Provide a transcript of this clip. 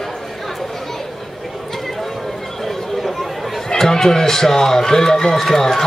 Campionessa della mostra.